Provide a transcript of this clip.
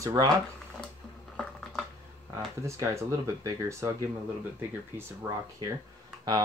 Of rock. For this guy, it's a little bit bigger, so I'll give him a little bit bigger piece of rock here.